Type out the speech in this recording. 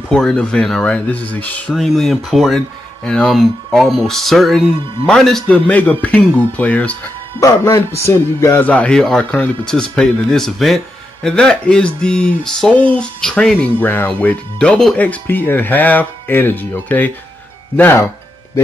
Important event, all right? This is extremely important, and I'm almost certain, minus the Megapingu players, about 90% of you guys out here are currently participating in this event, and that is the Soul's Training Ground with double XP and half energy, okay? Now, they